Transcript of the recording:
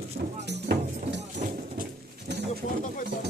यो पर्दा खोइ।